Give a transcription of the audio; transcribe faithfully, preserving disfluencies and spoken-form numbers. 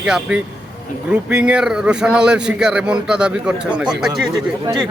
আপনি গ্রুপিং এর রোশানলের শিকার এমনটা দাবি করছেন নাকি? জি জি জি জি।